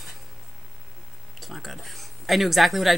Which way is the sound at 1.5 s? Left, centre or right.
Centre.